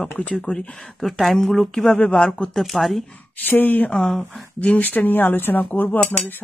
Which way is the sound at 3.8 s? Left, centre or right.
Centre.